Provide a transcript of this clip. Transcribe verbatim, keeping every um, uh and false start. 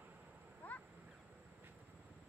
What?